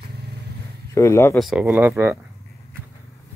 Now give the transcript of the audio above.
Deixa eu ir lá, pessoal. Vou lá pra...